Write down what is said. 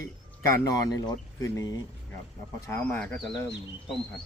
การนอนในรถคืนนี้ครับแล้วพอเช้ามาก็จะเริ่มต้มผัด